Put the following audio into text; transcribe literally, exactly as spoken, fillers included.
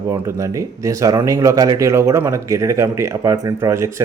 బాగుంటుందండి. దీని సరౌండింగ్ లొకాలిటీలో కూడా మనకు gated community apartment projects.